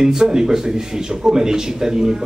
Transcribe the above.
Di questo edificio, come dei cittadini.